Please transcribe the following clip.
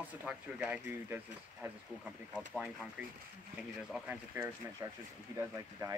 Also talked to a guy who does this, has a school company called Flying Concrete, and he does all kinds of ferrocement structures, and he does like to dye.